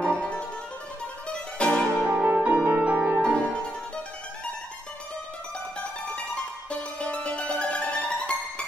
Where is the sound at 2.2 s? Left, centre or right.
Right.